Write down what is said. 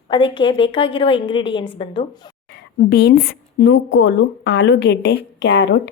ಅದಕ್ಕೆ ಬೇಕಾಗಿರುವ ಇಂಗ್ರೀಡಿಯೆಂಟ್ಸ್ ಬಂದು ಬೀನ್ಸ್, ನೂಕೋಲು, ಆಲೂಗೆಡ್ಡೆ, ಕ್ಯಾರೆಟ್.